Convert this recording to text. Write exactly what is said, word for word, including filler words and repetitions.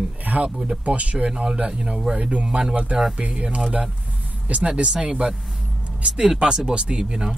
Help with the posture and all that, you know, where I do manual therapy and all that. It's not the same, but it's still possible, Steve, you know.